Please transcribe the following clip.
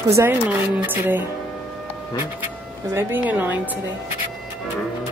Was I annoying you today? Hmm? Was I being annoying today? Mm-hmm.